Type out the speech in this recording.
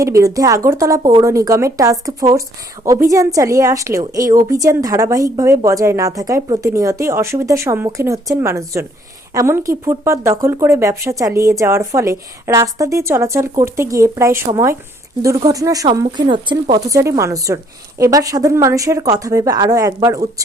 বিরুদ্ধে আগরতলা পৌর নিগমের টাস্ক ফোর্স অভিযান চালিয়ে আসলেও এই অভিযান ধারাবাহিকভাবে বজায় না থাকায় প্রতিনিয়তই অসুবিধার সম্মুখীন হচ্ছেন মানুষজন। এমনকি ফুটপাত দখল করে ব্যবসা চালিয়ে যাওয়ার ফলে রাস্তা দিয়ে চলাচল করতে গিয়ে প্রায় সময় দুর্ঘটনার সম্মুখীন হচ্ছেন পথচারী মানুষজন। এবার সাধারণ মানুষের কথা ভেবে আরও একবার উচ্চ।